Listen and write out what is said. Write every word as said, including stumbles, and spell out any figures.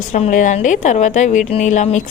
అవసరం లేదండి. తర్వాత వీటిని ఇలా మిక్స్.